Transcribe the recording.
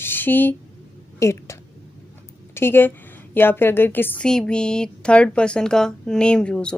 She, it, ठीक है, या फिर अगर किसी भी थर्ड पर्सन का नेम यूज़ हो।